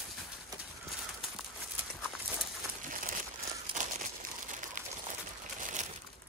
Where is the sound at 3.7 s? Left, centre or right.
Right.